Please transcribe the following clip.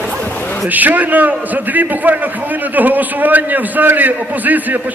Щойно за 2 буквально хвилини до голосування в залі опозиція.